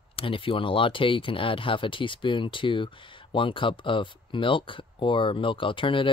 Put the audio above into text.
And if you want a latte, you can add half a teaspoon to 1 cup of milk or milk alternative.